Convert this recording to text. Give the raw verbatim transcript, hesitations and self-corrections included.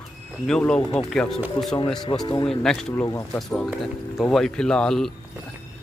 New vlog. Hope कि आप सब खुश होंगे, स्वस्थ होंगे। नेक्स्ट व्लॉग में आपका स्वागत है। तो भाई फिलहाल।